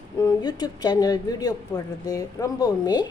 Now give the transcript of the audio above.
YouTube channel video போடுறது ரொம்பவுமே.